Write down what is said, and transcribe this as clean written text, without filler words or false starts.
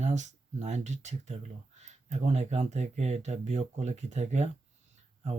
-90 ঠিক থাকলো। এখন এখান থেকে এটা বিয়োগ করলে কি থাকে?